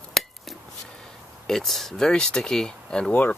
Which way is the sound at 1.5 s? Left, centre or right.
Centre.